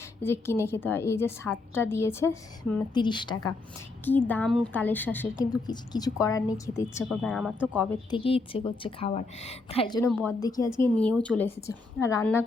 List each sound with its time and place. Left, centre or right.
0.2 s a woman's voice: centre
7.0 s a woman's voice: centre
7.9 s a woman's voice: centre